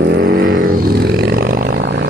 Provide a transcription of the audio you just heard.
(no speech)